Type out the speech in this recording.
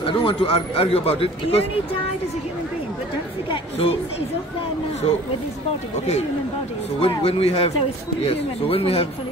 I don't want to argue about it because He only died as a human being, but don't forget, he's up there now with his body, with his human body as well. So when we have so he's fully human. So when we have fully